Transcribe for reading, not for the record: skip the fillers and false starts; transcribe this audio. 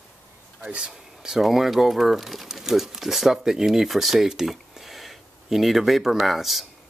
So I'm going to go over the stuff that you need for safety. You need a vapor mask.